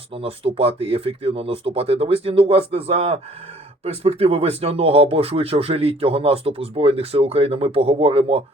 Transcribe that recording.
Наступати і ефективно наступати навесні. Ну, власне, за перспективи весняного або швидше вже літнього наступу Збройних сил України ми поговоримо.